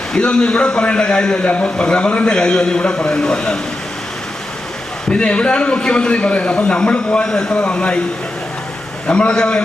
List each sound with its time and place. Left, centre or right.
0.2 s a man's voice: centre
5.0 s a man's voice: centre
9.0 s a man's voice: centre